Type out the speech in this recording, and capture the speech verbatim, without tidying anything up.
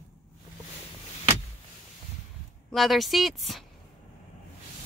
Leather seats.